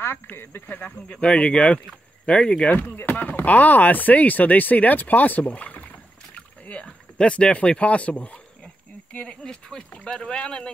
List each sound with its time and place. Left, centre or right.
0.0 s speech: left
0.7 s speech: left
1.1 s speech: left
2.7 s speech: left; by 10.7 s centre